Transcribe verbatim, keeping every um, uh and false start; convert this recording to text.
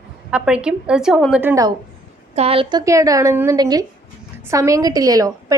അപ്പോഴേക്കും അത് ചുവന്നിട്ടുണ്ടാവും. കാലത്തൊക്കെ ഇടുകയാണെന്നുണ്ടെങ്കിൽ സമയം കിട്ടില്ലല്ലോ.